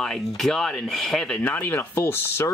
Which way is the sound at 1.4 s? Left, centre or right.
Left.